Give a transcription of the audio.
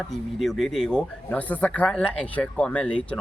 ဒီဗီဒီယိုလေးတွေကိုနော် subscribe, like and share, comment လေးကျွန်